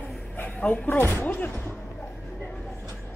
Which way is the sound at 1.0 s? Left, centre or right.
Left.